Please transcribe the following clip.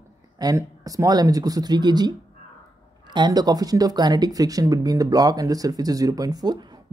and small m is equals to 3 kg, and the coefficient of kinetic friction between the block and the surface is 0.4.